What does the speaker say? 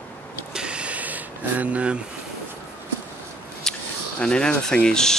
And another thing is,